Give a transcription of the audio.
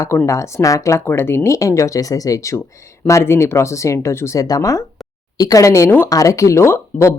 కాకుండా స్నాక్లా కూడా దీన్ని ఎంజాయ్ చేసేసేయచ్చు. మరి దీని ప్రాసెస్ ఏంటో చూసేద్దామా? ఇక్కడ నేను అరకిలో.